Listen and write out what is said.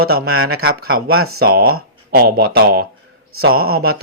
ต่อมานะครับคำว่าสอบตสอบต.